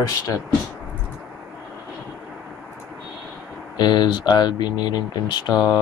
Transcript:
First step is I'll be needing to install